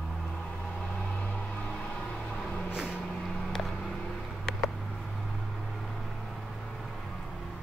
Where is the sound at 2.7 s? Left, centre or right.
Centre.